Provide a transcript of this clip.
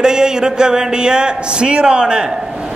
இடையே இருக்க வேண்டிய சீரான